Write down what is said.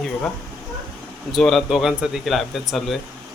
ही बघा, जोरात दोघांचा देखील अभ्यास चालू आहे.